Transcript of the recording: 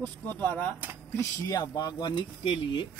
उसको द्वारा कृषि या बागवानी के लिए।